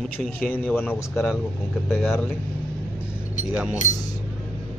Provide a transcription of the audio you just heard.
Mucho ingenio van a buscar algo con que pegarle, digamos.